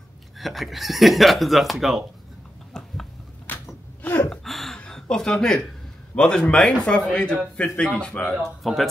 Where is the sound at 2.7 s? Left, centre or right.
Centre.